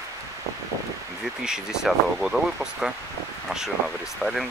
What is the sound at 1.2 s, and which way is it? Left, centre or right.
Speech, centre.